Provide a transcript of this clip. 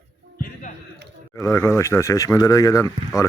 Evet arkadaşlar, seçmelere gelen